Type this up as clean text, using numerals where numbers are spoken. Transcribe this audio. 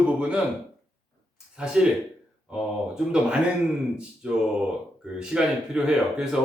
부분은 사실 좀 더 많은 그 시간이 필요해요. 그래서.